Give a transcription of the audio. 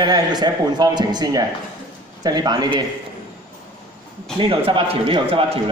咧？要寫半方程先嘅，即係呢版呢啲。呢度執一條，呢度執一條。